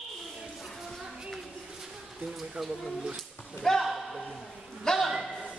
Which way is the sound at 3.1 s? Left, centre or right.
Centre.